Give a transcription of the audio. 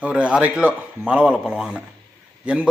ஒரு அரை கிலோ மலை வாழைப்பழம் வாங்கினேன். 80.